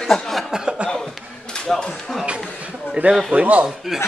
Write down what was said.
It never flinched.